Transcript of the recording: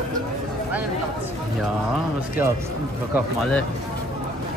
Einen Platz. Ja, was glaubst du? Verkaufen alle.